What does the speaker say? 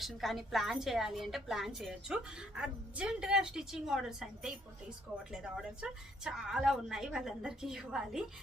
కానీ ప్లాన్ చేయాలి అంటే ప్లాన్ చేయొచ్చు. అర్జెంటుగా స్టిచ్చింగ్ ఆర్డర్స్ అంటే ఇప్పుడు తీసుకోవట్లేదు. ఆర్డర్స్ చాలా ఉన్నాయి, వాళ్ళందరికీ ఇవ్వాలి.